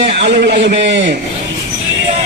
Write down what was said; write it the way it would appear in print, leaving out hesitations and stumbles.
அலுவலகமே.